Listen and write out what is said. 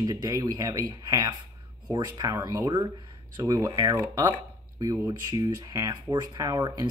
Today we have a half horsepower motor, so we will arrow up, we will choose half horsepower and